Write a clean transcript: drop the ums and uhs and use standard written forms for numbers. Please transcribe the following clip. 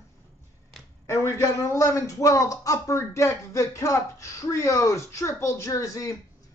And we've got an 11-12 Upper Deck The Cup Trios triple jersey.